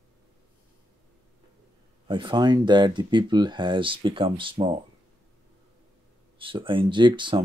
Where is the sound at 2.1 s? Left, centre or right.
Centre.